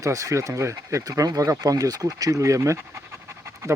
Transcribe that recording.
Teraz chwilę tam, jak to powiem, uwaga, po angielsku, chillujemy.